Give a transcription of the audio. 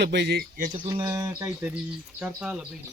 पाहिजे, याच्यातून काहीतरी करता आलं पाहिजे.